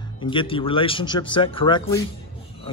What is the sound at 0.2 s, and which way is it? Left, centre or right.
A man's voice, centre.